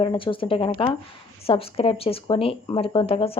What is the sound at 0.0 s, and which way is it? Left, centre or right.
A woman's voice, centre.